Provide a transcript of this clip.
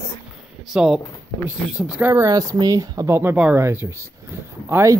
So, a subscriber asked me about my bar risers. I